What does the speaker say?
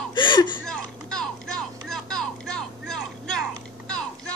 No, no, no, no, no, no, no, no, no.